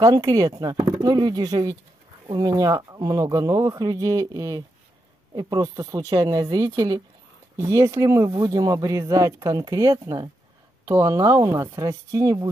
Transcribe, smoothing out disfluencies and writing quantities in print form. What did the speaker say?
Конкретно. Ну, люди же ведь, у меня много новых людей и просто случайные зрители. Если мы будем обрезать конкретно, то она у нас расти не будет.